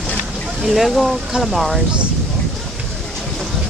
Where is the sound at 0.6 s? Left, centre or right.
Centre.